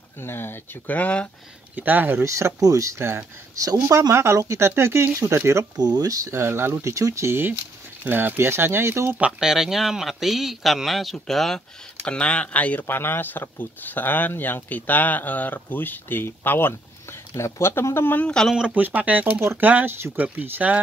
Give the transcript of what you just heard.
Nah, juga kita harus rebus. Nah, seumpama kalau kita daging sudah direbus lalu dicuci, nah biasanya itu bakterinya mati karena sudah kena air panas rebusan yang kita rebus di pawon. Nah, buat teman-teman kalau ngerebus pakai kompor gas juga bisa.